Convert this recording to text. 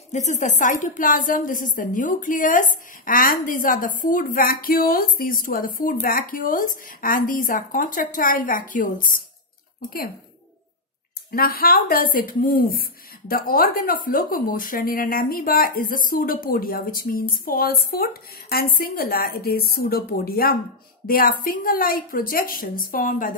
This is the cytoplasm, this is the nucleus, and these are the food vacuoles. These two are the food vacuoles, and these are contractile vacuoles. Okay. Now, how does it move? The organ of locomotion in an amoeba is a pseudopodia, which means false foot, and singular it is pseudopodium. They are finger-like projections formed by the